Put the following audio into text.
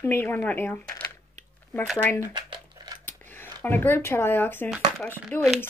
I'm eating one right now. My friend on a group chat, I asked him if I should do it. He